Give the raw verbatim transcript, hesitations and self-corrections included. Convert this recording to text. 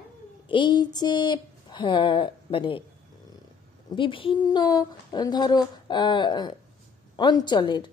এই যে মানে বিভিন্ন ধরো অঞ্চলের।